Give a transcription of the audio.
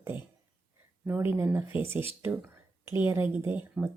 ನೋಡಿ, ನನ್ನ ಫೇಸ್ ಎಷ್ಟು ಕ್ಲಿಯರಾಗಿದೆ. ಮತ್ತು.